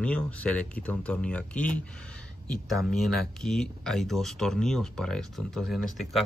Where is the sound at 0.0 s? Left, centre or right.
Centre.